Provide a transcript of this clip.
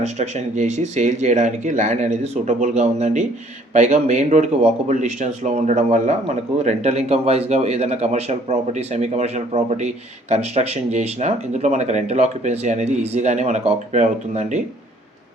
Construction చేసి sale చేయడానికి land అనేది సూటబుల్గా ఉందండి. పైగా మెయిన్ రోడ్కి వాకబుల్ డిస్టెన్స్లో ఉండడం వల్ల మనకు రెంటల్ ఇన్కమ్ వైజ్గా ఏదైనా commercial property, semi commercial property construction చేసినా ఇందులో మనకు రెంటల్ ఆక్యుపెన్సీ అనేది ఈజీగానే మనకు ఆక్యుపై అవుతుందండి.